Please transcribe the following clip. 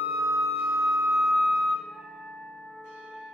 (no speech)